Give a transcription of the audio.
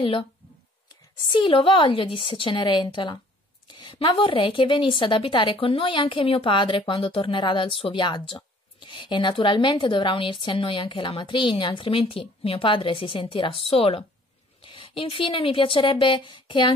Sì, lo voglio, disse Cenerentola. Ma vorrei che venisse ad abitare con noi anche mio padre quando tornerà dal suo viaggio. E naturalmente dovrà unirsi a noi anche la matrigna, altrimenti mio padre si sentirà solo. Infine mi piacerebbe che